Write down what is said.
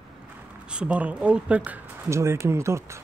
Subaru Outback, жылы 2004.